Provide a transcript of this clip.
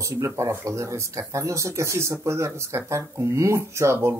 Posible para poder rescatar. Yo sé que sí se puede rescatar con mucha voluntad.